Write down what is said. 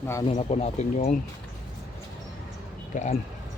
Na ano na po natin yung daan.